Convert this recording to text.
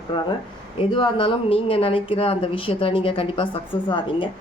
சொல்கிறாங்க. எதுவாக இருந்தாலும் நீங்கள் நினைக்கிற அந்த விஷயத்தில் நீங்கள் கண்டிப்பாக சக்ஸஸ் ஆவீங்க.